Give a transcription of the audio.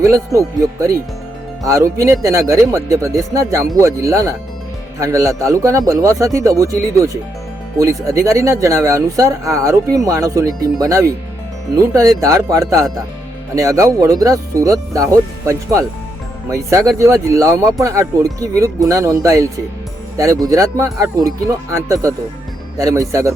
સર્વેલન્સનો ઉપયોગ કરી આરોપીને તેના ઘરે મધ્યપ્રદેશના જાંબુઆ જિલ્લાના થાંડલા તાલુકાના બલવાસાથી દબોચી લીધો છે. પોલીસ અધિકારીના જણાવ્યા અનુસાર આ આરોપી માણસોની ટીમ બનાવી લૂંટ અને ધાડ પાડતા હતા અને અગાઉ વડોદરા, સુરત, દાહોદ, પંચમહાલ, મહીસાગર જેવા જિલ્લાઓમાં પણ આ ટોળકી વિરુદ્ધ ગુના નોંધાયેલ છે. ત્યારે ગુજરાતમાં આ ટોળકીનો આતંક હતો. ત્યારે મહીસાગર.